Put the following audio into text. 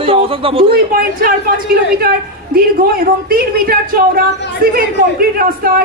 2.45 kilometre দীর্ঘ এবং 3 metre চওড়া সিমেন্ট কংক্রিট রাস্তার।